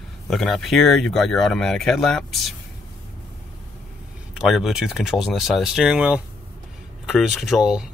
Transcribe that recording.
Looking up here, you've got your automatic headlamps, all your Bluetooth controls on this side of the steering wheel, cruise control.